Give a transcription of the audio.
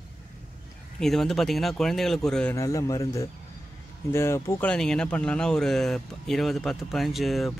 இது வந்து பார்த்திங்கன்னா குழந்தைகளுக்கு ஒரு நல்ல மருந்து. இந்த பூக்களை நீங்கள் என்ன பண்ணலான்னா ஒரு 20, 10, 15.